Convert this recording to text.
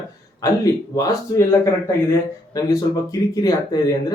ಅಲ್ಲಿ ವಾಸ್ತು ಎಲ್ಲ ಕರೆಕ್ಟ್ ಆಗಿದೆ, ನನಗೆ ಸ್ವಲ್ಪ ಕಿರಿಕಿರಿ ಆಗ್ತಾ ಇದೆ ಅಂದ್ರೆ.